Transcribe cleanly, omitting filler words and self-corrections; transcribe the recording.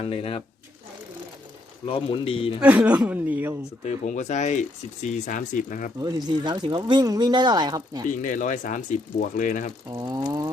เลยนะครับ ล้อหมุนดีนะครับ มันดีครับผม สเตอร์ผมก็ใช้14 30นะครับ โอ้14 30ครับวิ่งได้เท่าไหร่ครับเนี่ย วิ่งได้130บวกเลยนะครับ อ๋อ